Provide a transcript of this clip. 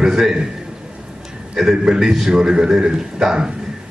Presenti, ed è bellissimo rivedere tanti.